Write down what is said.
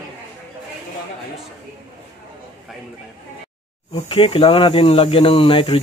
Ayos. Kain muna tayo. Okay, kailangan natin lagyan ng nitrogen.